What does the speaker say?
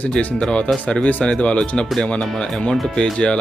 చేసిన తర్వాత సర్వీస్ అనేది వాళ్ళు వచ్చినప్పుడు ఏమన్నా మన అమౌంట్ పే చేయాలా?